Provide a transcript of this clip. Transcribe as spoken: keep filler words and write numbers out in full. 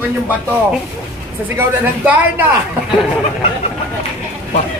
Yung bato. Sa sigaw na ng Darna!